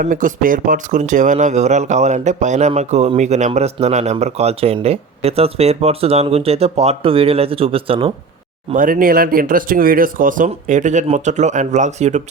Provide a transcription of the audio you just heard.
మీకు spare parts గురించి ఏమైనా వివరాలు కావాలంటే పైన మీకు నెంబర్ ఇస్తున్నాను, ఆ నెంబర్ కాల్ చేయండి. మిగతా స్పేర్ పార్ట్స్ దాని గురించి అయితే పార్ట్ 2 వీడియోలు అయితే చూపిస్తాను. మరిన్ని ఇలాంటి ఇంట్రెస్టింగ్ వీడియోస్ కోసం A to Z ముచ్చట్లు అండ్ బ్లాగ్స్ యూట్యూబ్.